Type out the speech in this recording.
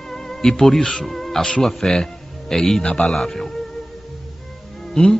E por isso a sua fé é inabalável. Um